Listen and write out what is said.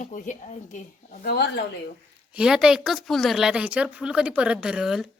गवार लावलंय हो. हे आता एकच फुल धरलं, आता ह्याच्यावर फुल कधी परत धरल?